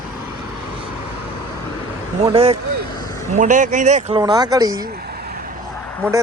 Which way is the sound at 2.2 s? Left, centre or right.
Centre.